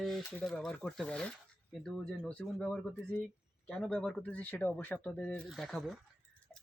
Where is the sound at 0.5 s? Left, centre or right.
Centre.